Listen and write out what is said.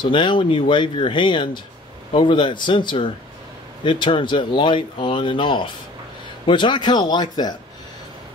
So now when you wave your hand over that sensor, it turns that light on and off, which I kind of like that.